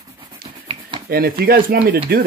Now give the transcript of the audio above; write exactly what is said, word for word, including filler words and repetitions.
And if you guys want me to do